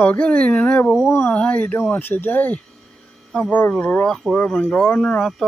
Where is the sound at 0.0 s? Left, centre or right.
Left.